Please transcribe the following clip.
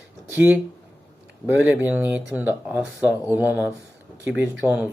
Ki böyle bir niyetim de asla olamaz. Ki birçoğunuz